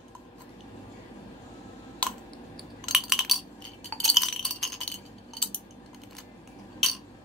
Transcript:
(no speech)